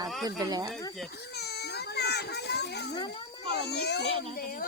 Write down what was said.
ขึ้นไปแล้ว